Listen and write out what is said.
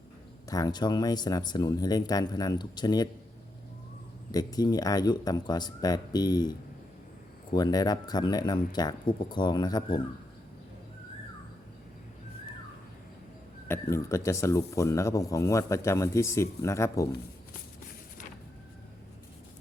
ทางช่องไม่สนับสนุนให้เล่นการพนันทุกชนิด เด็กที่มีอายุต่ำกว่า 18 ปี ควรได้รับคำแนะนำจากผู้ปกครองนะครับผม แอดมินก็จะสรุปผลนะครับผมของงวดประจำวันที่ 10 นะครับผม